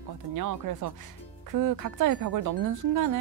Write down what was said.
거든요. 그래서 그 각자의 벽을 넘는 순간을.